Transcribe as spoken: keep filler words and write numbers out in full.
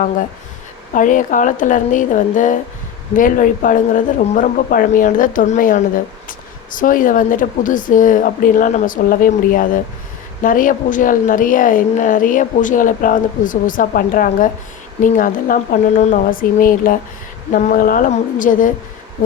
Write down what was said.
பழைய காலத்துலேருந்தே இது வந்து வேல் வழிபாடுங்கிறது ரொம்ப ரொம்ப பழமையானது, தொன்மையானது. ஸோ இதை வந்துட்டு புதுசு அப்படின்லாம் நம்ம சொல்லவே முடியாது. நிறைய பூஜைகள், நிறைய இன்னும் நிறைய பூஜைகள் இப்போலாம் வந்து புதுசு புதுசாக பண்ணுறாங்க. நீங்கள் அதெல்லாம் பண்ணணும்னு அவசியமே இல்லை. நம்மளால் முடிஞ்சது.